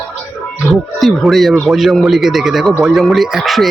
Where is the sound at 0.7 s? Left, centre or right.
Centre.